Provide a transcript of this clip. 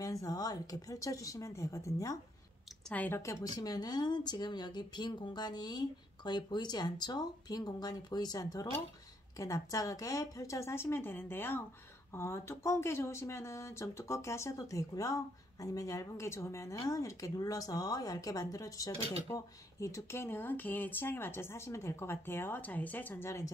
면서 이렇게 펼쳐주시면 되거든요. 자, 이렇게 보시면은 지금 여기 빈 공간이 거의 보이지 않죠? 빈 공간이 보이지 않도록 이렇게 납작하게 펼쳐서 하시면 되는데요. 두꺼운 게 좋으시면은 좀 두껍게 하셔도 되고요. 아니면 얇은 게 좋으면은 이렇게 눌러서 얇게 만들어 주셔도 되고, 이 두께는 개인의 취향에 맞춰서 하시면 될 것 같아요. 자, 이제 전자레인지.